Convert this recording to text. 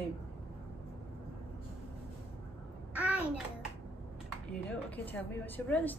I know. You know? Okay, tell me what's your brother's